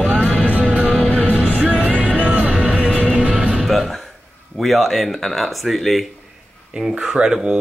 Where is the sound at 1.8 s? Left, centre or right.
Right.